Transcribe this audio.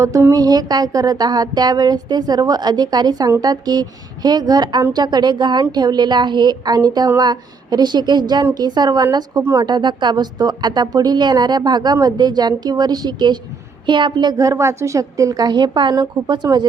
तुम्ही हे काय करत आहात? त्यावेळेस ते सर्व अधिकारी सांगतात की हे घर आमच्याकडे गहाण ठेवलेलं आहे. आणि तेव्हा ऋषिकेश, जानकी सर्वांनाच खूप मोठा धक्का बसतो. आता पुढील येणाऱ्या भागामध्ये जानकी व ऋषिकेश हे आपले घर वाचू शकतील का हे पाहणं खूपच मजेदार.